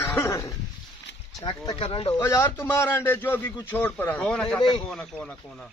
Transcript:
چیک تے کرن دو۔ او یار، توں مار انڈے، جوگی کوں چھوڑ پراں۔ کوئی نہ چاچا، کوئی نہ، کوئی نہ، کوئی نہ۔